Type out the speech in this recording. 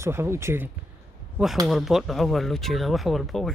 Waxba u jeedin. Wax walboo dhaco waa loo jeedaa, wax walbo.